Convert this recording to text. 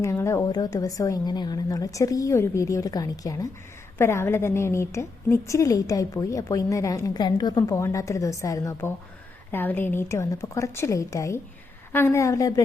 ഞങ്ങൾ ഓരോ ദിവസവും എങ്ങനെയാണെന്നുള്ള ചെറിയൊരു വീഡിയോയിൽ കാണിക്കുകയാണ്. അപ്പോൾ രാവിലെ തന്നെ എണീറ്റ് ഇന്ന് ഇച്ചിരി ലേറ്റായി പോയി. അപ്പോൾ ഇന്ന് ഞങ്ങൾക്ക് രണ്ടുപേർക്കും പോകണ്ടാത്തൊരു ദിവസമായിരുന്നു. അപ്പോൾ രാവിലെ എണീറ്റ് വന്നപ്പോൾ കുറച്ച് ലേറ്റായി. അങ്ങനെ രാവിലെ.